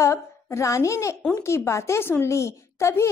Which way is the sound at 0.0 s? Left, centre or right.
Left.